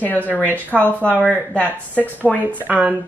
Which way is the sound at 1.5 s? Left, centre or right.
Centre.